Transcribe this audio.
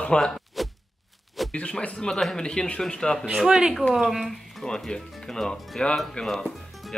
Nochmal. Wieso schmeißt du es immer dahin, wenn ich hier einen schönen Stapel habe? Entschuldigung. Guck mal hier, genau. Ja, genau.